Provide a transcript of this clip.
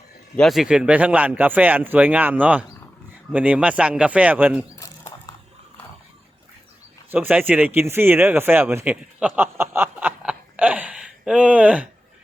เดี๋ยวสิขึ้นไปทั้งร้านกาแฟอันสวยงามเนาะ มื้อนี้มาสั่งกาแฟเพิ่น สงสัยสิได้กินฟรีเด้อกาแฟมื้อนี้ เออ